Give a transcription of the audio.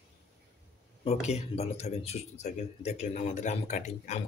ওকে, ভালো থাকেন, সুস্থ থাকেন। দেখলেন আমাদের আম কাটিং, আম।